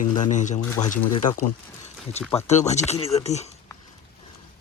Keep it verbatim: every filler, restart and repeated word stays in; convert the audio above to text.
शेंगदाणे ह्याच्यामध्ये भाजीमध्ये टाकून याची पातळ भाजी केली जाते.